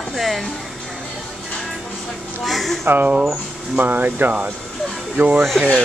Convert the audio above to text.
Then. Oh my God. Your hair.